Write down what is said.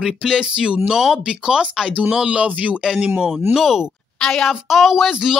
Replace you, nor because I do not love you anymore. No, I have always loved.